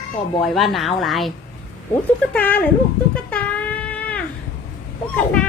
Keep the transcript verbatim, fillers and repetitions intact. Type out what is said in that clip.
พ่อบอยว่าหนาวหลาย โอ้ตุ๊กตาเหรอลูกตุ๊กตา ตุ๊กตา